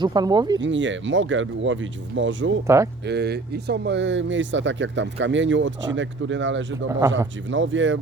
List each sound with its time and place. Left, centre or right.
0.0 s speech: centre
0.6 s speech: right
2.6 s speech: centre
3.1 s speech: right